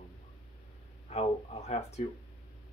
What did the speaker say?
I'll have to.